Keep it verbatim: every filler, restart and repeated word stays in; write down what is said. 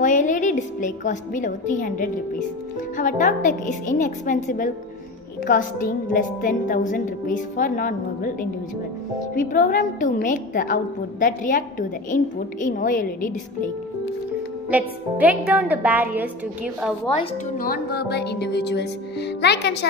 O L E D display cost below three hundred rupees. Our TalkTech is inexpensive, costing less than thousand rupees for non-verbal individual. We program to make the output that react to the input in O L E D display. Let's break down the barriers to give a voice to non-verbal individuals. Like and share.